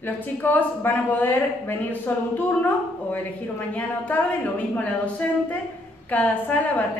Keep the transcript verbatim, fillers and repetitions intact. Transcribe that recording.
Los chicos van a poder venir solo un turno o elegir un mañana o tarde, lo mismo la docente. Cada sala va a tener